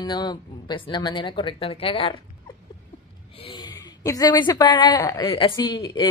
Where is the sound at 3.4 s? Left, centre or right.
Centre.